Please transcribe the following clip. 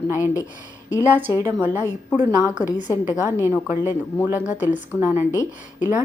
ఉన్నాయండి. ఇలా చేయడం వల్ల ఇప్పుడు నాకు రీసెంట్గా నేను ఒకళ్ళ మూలంగా తెలుసుకున్నానండి. ఇలా.